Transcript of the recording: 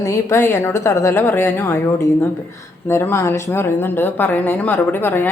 നീ ഇപ്പം എന്നോട് തറുതല പറയാനും ആയോടിയെന്ന്. അന്നേരം മഹാലക്ഷ്മി പറയുന്നുണ്ട്, പറയണതിന് മറുപടി പറയാൻ.